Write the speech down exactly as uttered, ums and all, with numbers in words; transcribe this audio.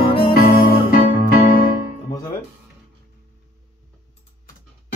Vamos a ver.